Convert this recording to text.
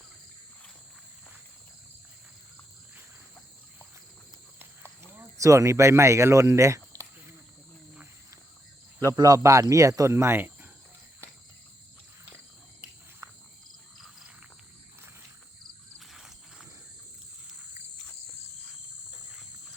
ช่วงนี้ใบไม้ก็หล่นเด้ รอบๆ บ้านมีแต่ต้นไม้